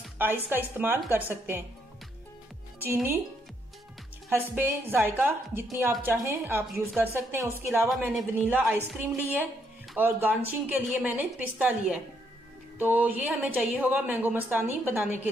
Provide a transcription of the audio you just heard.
Ice का इस्तेमाल कर सकते हैं। चीनी हस्बे जायका जितनी आप चाहें आप यूज़ कर सकते हैं। उसके अलावा मैंने vanilla ice cream ली है और गार्निशिंग के लिए मैंने पिस्ता लिया है। तो ये हमें चाहिए होगा मैंगो मस्तानी बनाने के।